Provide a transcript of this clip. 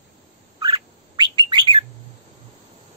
(no speech)